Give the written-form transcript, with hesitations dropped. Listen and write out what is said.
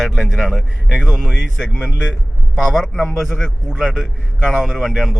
ആയിട്ടുള്ള എഞ്ചിനാണ്. എനിക്ക് തോന്നുന്നു ഈ സെഗ്മെന്റിൽ പവർ നമ്പേഴ്സൊക്കെ കൂടുതലായിട്ട് കാണാവുന്ന ഒരു വണ്ടിയാണെന്ന്.